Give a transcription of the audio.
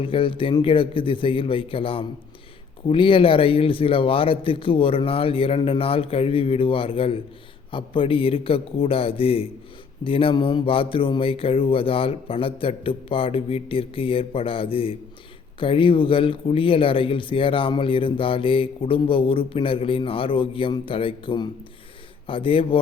தென்கிழக்கு திசையில் வைக்கலாம். குளியல் அறையில் சில வாரத்துக்கு ஒரு நாள் 2 நாள் கழுவி விடுவார்கள். அப்படி இருக்கக்கூடாது. தினமும் பாத்ரூமை கழுவுவதால் பணத்தட்டுப்பாடு வீட்டிற்கு ஏற்படாது. கழிவுகள் குளியல் அறையில் சேராமல் இருந்தாலே குடும்ப உறுப்பினர்களின் ஆரோக்கியம் தழைக்கும். அதே.